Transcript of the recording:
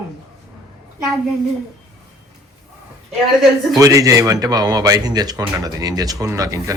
నాకు తెలియదు. ఎవరు తెలుసు? పూరి చేయమంటే మా అమ్మ బయట నుంచి తెచ్చుకోండి అన్నది. నేను తెచ్చుకోను, నాకు ఇంట్లో.